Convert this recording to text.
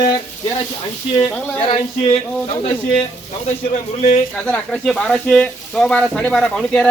1380, 1380, 1400, 1400 रुपये मुरले, 1000, 1100, 1200, 12.25, 12.5, 2.75.